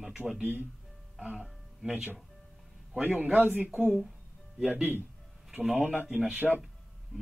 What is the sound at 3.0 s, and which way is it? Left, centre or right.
Speech, right.